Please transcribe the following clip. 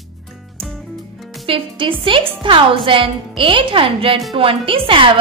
56,827.